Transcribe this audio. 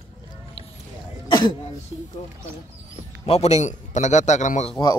Mao po ning panagata kanang makakuha.